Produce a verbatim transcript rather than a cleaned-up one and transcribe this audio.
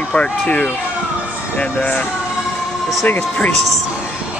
Part two, and uh, this thing is pretty.